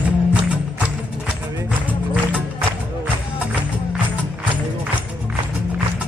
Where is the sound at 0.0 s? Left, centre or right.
Right.